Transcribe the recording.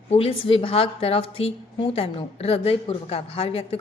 Police વિભાગ તરફથી હું તેમનો હૃદયપૂર્વક આભાર વ્યક્ત.